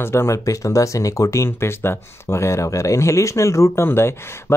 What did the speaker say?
Transdermal patch ده، داسې nicotine patch ده، وغیره وغیره. Inhalational route هم دی.